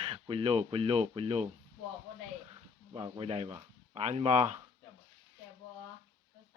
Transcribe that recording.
คุณลูก คุณลูก คุณลูก บอกบ่ได้ บอกบ่ได้บ่ หวานบ่ แซ่บบ่ รสช